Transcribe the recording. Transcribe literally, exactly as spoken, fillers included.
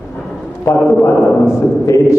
Patı batması.